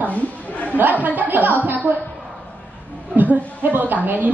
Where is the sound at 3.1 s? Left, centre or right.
Right.